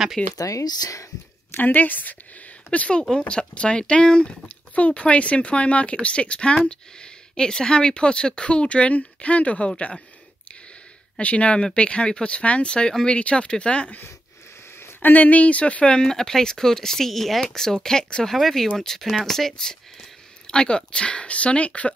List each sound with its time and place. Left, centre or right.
0.2 s speech: left
1.6 s a woman's voice: left
2.9 s speech: left
11.1 s speech: left
14.8 s a sound: left
15.1 s speech: left; by 18.3 s centre
18.3 s speech: centre; by 21.9 s left